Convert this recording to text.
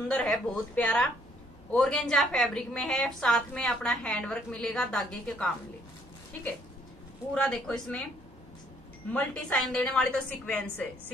सुंदर है, बहुत प्यारा, ऑर्गेंजा फैब्रिक में है, साथ में अपना हैंडवर्क मिलेगा, धागे के काम मिलेगा, ठीक है। पूरा देखो इसमें मल्टी साइन देने वाली तो सीक्वेंस है।